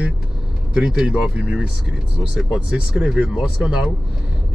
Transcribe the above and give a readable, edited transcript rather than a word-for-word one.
39 mil inscritos. Você pode se inscrever no nosso canal.